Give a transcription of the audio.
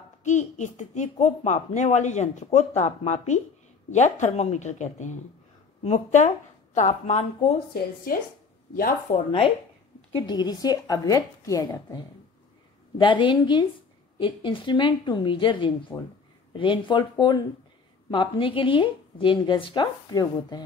की स्थिति को मापने वाले यंत्र को तापमापी या थर्मोमीटर कहते हैं। मुख्यतः तापमान को सेल्सियस या फ़ारेनहाइट की डिग्री से अभिव्यक्त किया जाता है। The rain gauge is instrument to measure rainfall. Rainfall को मापने के लिए रेन गेज का प्रयोग होता है।